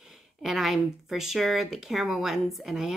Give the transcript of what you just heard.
And I'm for sure the caramel ones, and I